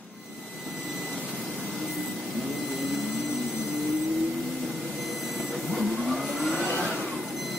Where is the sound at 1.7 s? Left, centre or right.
Centre.